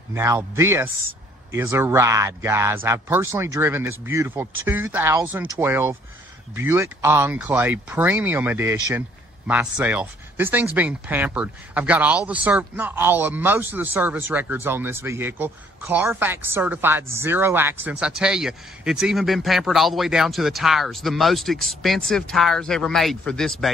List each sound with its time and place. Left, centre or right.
0.1 s a man's voice: centre